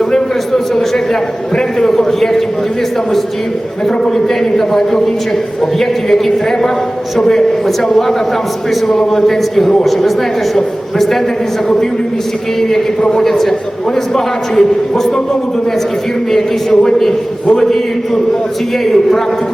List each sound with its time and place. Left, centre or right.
0.1 s a sound: centre
1.9 s a man's voice: centre
4.5 s a man's voice: centre
6.1 s a man's voice: centre
7.2 s a man's voice: centre
8.9 s a man's voice: centre
13.2 s a man's voice: centre
14.5 s a man's voice: centre
16.3 s a man's voice: centre